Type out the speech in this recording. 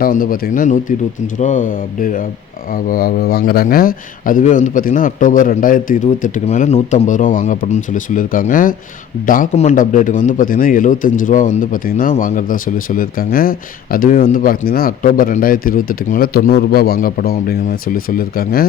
வந்து பார்த்திங்கன்னா 125 ரூபா அப்படியே வாங்குறாங்க. அதுவே வந்து பார்த்திங்கன்னா அக்டோபர் 2028க்கு மேலே 150 ரூபா வாங்கப்படும்னு சொல்லியிருக்காங்க. டாக்குமெண்ட் அப்டேட்டுக்கு வந்து பார்த்திங்கன்னா 75 ரூபா வந்து பார்த்திங்கன்னா வாங்குறதா சொல்லியிருக்காங்க. அதுவே வந்து பார்த்திங்கன்னா அக்டோபர் 2028க்கு மேலே 90 ரூபா வாங்கப்படும் அப்படிங்கிற மாதிரி சொல்லியிருக்காங்க.